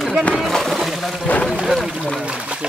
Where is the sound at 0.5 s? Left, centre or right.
Centre.